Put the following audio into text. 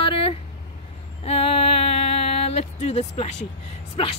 Water. Let's do the splashy. Splash.